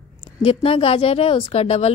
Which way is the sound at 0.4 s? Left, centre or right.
Left.